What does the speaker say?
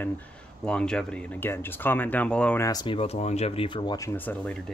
Longevity. And again, just comment down below and ask me about the longevity if you're watching this at a later date.